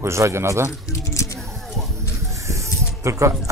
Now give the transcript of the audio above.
Жадина, да? Только.